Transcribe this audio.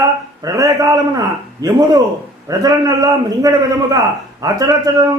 ప్రళయకాలమున యముడు ప్రజలనల్లా మృంగడి విధముగా అచరచర.